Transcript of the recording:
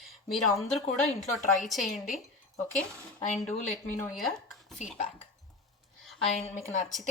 మీరు అందరూ కూడా ఇంట్లో ట్రై చేయండి. Okay, and do let me know your feedback. And మీకు నచ్చితే.